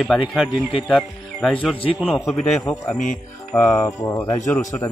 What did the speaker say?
বাৰিষাৰ দিনকেইটাত ৰাইজৰ যিকোনো অসুবিধাই হওক, আমি ৰাইজৰ ওচৰত।